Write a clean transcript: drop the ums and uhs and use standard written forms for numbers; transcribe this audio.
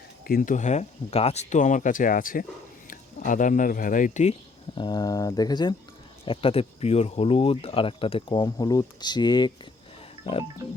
কিন্তু হ্যাঁ, গাছ তো আমার কাছে আছে। আদারনার ভ্যারাইটি দেখেছেন, একটাতে পিওর হলুদ আর একটাতে কম হলুদ, চেক।